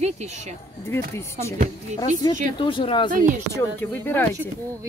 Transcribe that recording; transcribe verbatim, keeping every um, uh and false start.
Две тысячи. Две тысячи. Комплект две тысячи. Расцветки тоже разные, девчонки, Конечно, разные. Выбирайте. Мальчиковые.